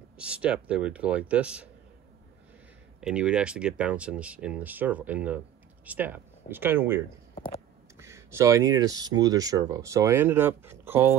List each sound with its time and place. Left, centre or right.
0.2 s speech: centre
3.0 s speech: centre
7.3 s a sound: centre
8.0 s speech: centre